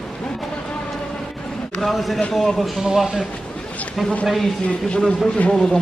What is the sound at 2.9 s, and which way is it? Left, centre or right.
Speech, centre.